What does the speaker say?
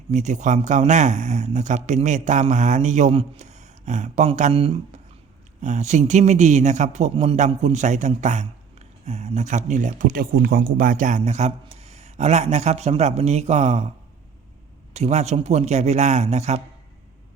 มีแต่ความก้าวหน้านะครับ เป็นเมตตามหานิยม ป้องกัน สิ่งที่ไม่ดีนะครับ พวกมนต์ดำคุณไสยต่างๆนะครับ นี่แหละพุทธคุณของครูบาอาจารย์นะครับ เอาละนะครับสำหรับวันนี้ก็ ถือว่าสมควรแก่เวลานะครับ